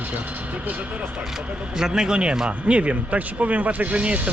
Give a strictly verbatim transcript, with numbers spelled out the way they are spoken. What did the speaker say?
Tylko że teraz tak, to będą Żadnego nie ma. Nie wiem, tak ci powiem, Wacek, że nie jestem.